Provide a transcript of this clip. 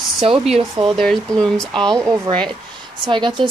So beautiful. There's blooms all over it. So I got this.